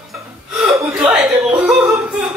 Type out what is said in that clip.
Ou toi, hétéro.